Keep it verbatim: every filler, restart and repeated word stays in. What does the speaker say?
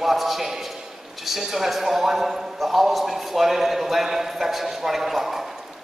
Lot's changed. Jacinto has fallen, the hollow's been flooded, and the land of perfection is running amok.